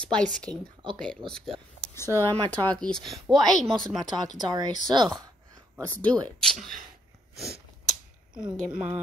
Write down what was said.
Spice King. Okay, let's go. So I have my Takis. Well, I ate most of my Takis already, so let's do it. Let me get my.